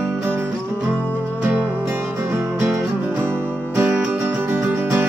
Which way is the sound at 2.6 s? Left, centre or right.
Right.